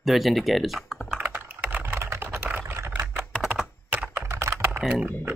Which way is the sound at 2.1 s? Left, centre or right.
Right.